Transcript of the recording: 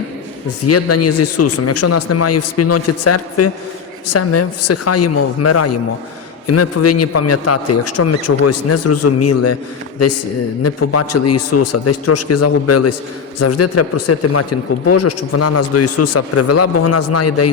З'єднані з Ісусом. Якщо нас немає в спільноті церкви, все, ми всихаємо, вмираємо. І ми повинні пам'ятати, якщо ми чогось не зрозуміли, десь не побачили Ісуса, десь трошки загубились, завжди треба просити Матінку Божу, щоб вона нас до Ісуса привела, бо вона знає, де.